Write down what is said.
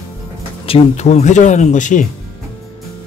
지금 돈 회전하는 것이.